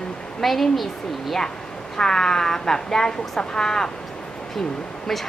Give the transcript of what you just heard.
ไม่ได้มีสีอะทาแบบได้ทุกสภาพ ผิวไม่ใช่